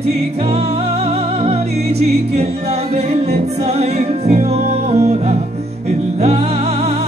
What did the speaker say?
Calici che la bellezza infiora e la.